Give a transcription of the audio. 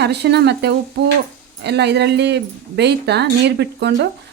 ಅರಿಶಿನ ಮತ್ತು ಉಪ್ಪು ಎಲ್ಲ ಇದರಲ್ಲಿ ಬೇಯ್ತಾ ನೀರು ಬಿಟ್ಕೊಂಡು.